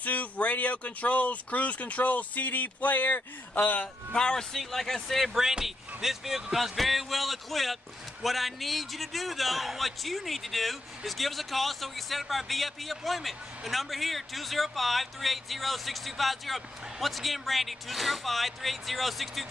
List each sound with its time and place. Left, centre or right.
0.0 s speech: left
4.1 s a man's voice: centre